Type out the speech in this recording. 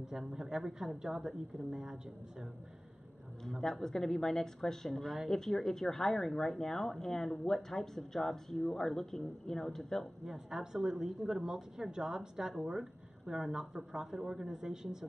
we have every kind of job that you can imagine. So that was going to be my next question. Right. If you're hiring right now, and what types of jobs you are looking, to fill. Yes, absolutely. You can go to multicarejobs.org. We are a not-for-profit organization, so